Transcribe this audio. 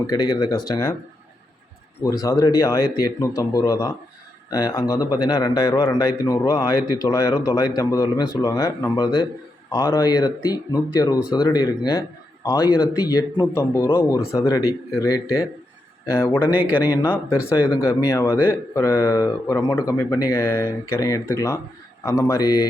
கிடைக்கிறது கஷ்டங்க. ஒரு சதுரடி 1850 ரூபா தான். அங்கே வந்து பார்த்திங்கன்னா 2000 ரூபா, 2100 ரூவா, 1900, 950 வரலுமே சொல்லுவாங்க. நம்மளது 6160 சதுரடி இருக்குங்க. 1850 ரூபா ஒரு சதுரடி ரேட்டு. உடனே கிரையன்னா பெருசாக எதுவும் கம்மியாகாது. ஒரு அமௌண்ட்டு கம்மி பண்ணி கிரையம் எடுத்துக்கலாம். அந்த மாதிரி.